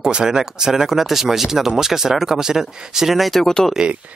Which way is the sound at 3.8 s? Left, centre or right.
Centre.